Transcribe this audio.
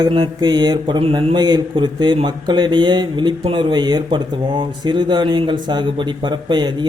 ஏற்படும் நன்மைகள் குறித்து மக்களிடையே விழிப்புணர்வை ஏற்படுத்தவும், சிறுதானியங்கள் சாகுபடி பரப்பை.